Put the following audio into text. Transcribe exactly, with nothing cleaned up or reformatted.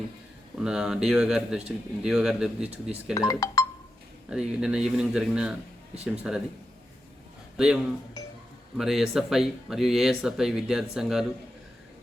ఉన్న DO గారి దృష్టికి DO గారి దృష్టికి తీసుకెళ్లారు. అది నిన్న ఈవినింగ్ జరిగిన విషయం సార్. అది ఉదయం మరి ఎస్ఎఫ్ఐ మరియు ఏఎస్ఎఫ్ఐ విద్యార్థి సంఘాలు.